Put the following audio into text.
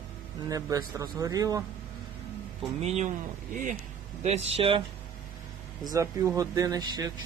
Не быстро згоріло. По мінімуму. І десь ще за півгодини ще.